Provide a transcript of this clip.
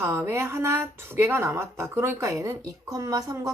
다음에 하나, 두 개가 남았다. 그러니까 얘는 2,3과